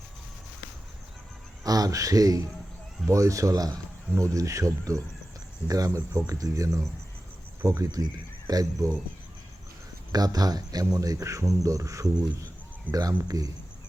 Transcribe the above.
আর সেই বয়ে চলা নদীর শব্দ, গ্রামের প্রকৃতি যেন প্রকৃতির কাব্য গাথা এমন এক সুন্দর সবুজ গ্রামকে।